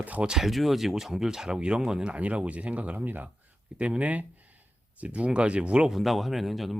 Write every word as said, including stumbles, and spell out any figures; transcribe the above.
더 잘 조여지고 정비를 잘하고 이런 거는 아니라고 이제 생각을 합니다. 그렇기 때문에 이제 누군가 이제 물어본다고 하면은 저는.